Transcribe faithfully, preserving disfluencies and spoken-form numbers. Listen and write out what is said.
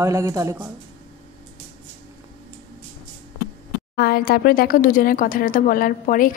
লাগে তাহলে কর। আর তারপরে দেখো দুজনের কথা টথা বলার পরে।